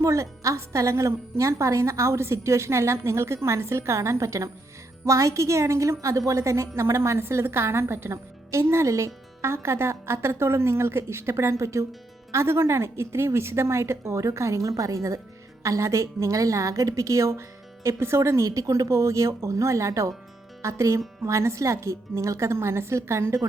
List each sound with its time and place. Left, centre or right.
0.0 s a woman's voice: right